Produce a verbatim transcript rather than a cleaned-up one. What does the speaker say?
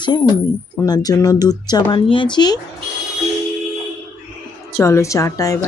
উনি ওনার জন্য দুধ চা বানিয়েছি। চলো চাটা এবার।